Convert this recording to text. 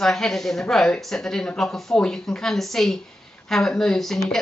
I had it in the row, except that in a block of 4 you can kind of see how it moves and you get